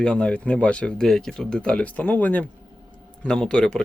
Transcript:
Я навіть не бачив деякі тут деталі встановлені. На моторі.